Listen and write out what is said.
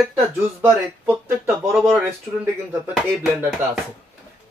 একটা জুস বারে, প্রত্যেকটা বড় বড় রেস্টুরেন্টে কিন্তু আপনার এই ব্লেন্ডারটা আছে।